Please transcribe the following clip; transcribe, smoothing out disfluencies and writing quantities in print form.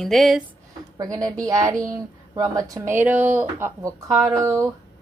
This, we're going to be adding Roma tomato, avocado,